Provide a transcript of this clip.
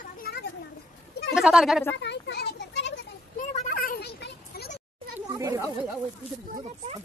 इधर से आता है, क्या करते?